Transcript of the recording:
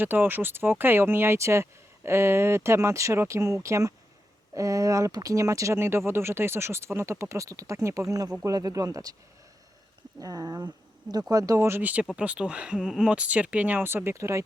Że to oszustwo, okej, omijajcie temat szerokim łukiem, ale póki nie macie żadnych dowodów, że to jest oszustwo, no to po prostu to tak nie powinno w ogóle wyglądać. Dołożyliście po prostu moc cierpienia osobie, która i